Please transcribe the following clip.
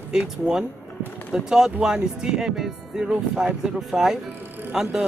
81. The third one is TMS 0505, and the